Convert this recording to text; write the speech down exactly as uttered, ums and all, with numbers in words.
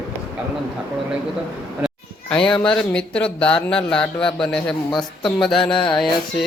કાલનો થાકડો લાગ્યો હતો. અને અહીંયા અમારે મિત્ર દાળના લાડવા બને છે મસ્ત મજાના અહીંયા છે.